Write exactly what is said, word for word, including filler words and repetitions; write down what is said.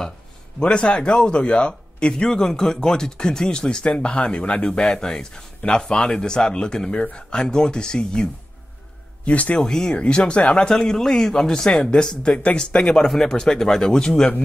But that's how it goes, though, y'all. If you're going, going to continuously stand behind me when I do bad things, and I finally decide to look in the mirror, I'm going to see you. You're still here. You see what I'm saying? I'm not telling you to leave. I'm just saying this. Think, think about it from that perspective right there. What you have